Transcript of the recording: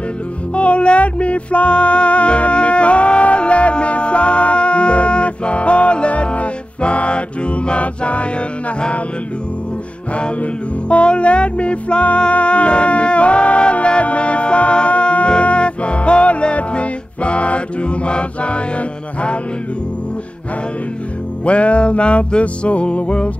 Oh, let me fly, oh, let me fly, let me fly, oh, let me fly to my Zion, hallelujah, hallelujah. Oh, let me fly, oh, let me fly, oh, let me fly to my Zion, hallelujah, hallelujah. Well, now this old world's